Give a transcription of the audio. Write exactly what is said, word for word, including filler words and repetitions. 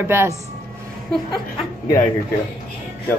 Best. Get out of here, Joe. Go.